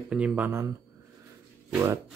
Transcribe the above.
Penyimpanan buat